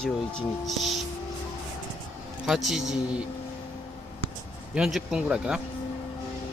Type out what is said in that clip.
21日8時40分ぐらいかな。